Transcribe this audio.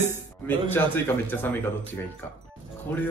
めっちゃ暑いかめっちゃ寒いかどっちがいいか。これ。